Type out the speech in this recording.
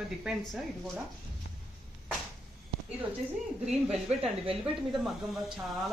Depends. ఇది కూడా, ఇది వచ్చేసి గ్రీన్ వెల్వెట్ అండి. వెల్వెట్ మీద మగ్గం వర్క్ చాలా.